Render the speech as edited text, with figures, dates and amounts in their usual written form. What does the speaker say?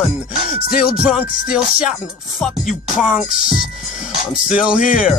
Still drunk, still shouting, fuck you punks. I'm still here.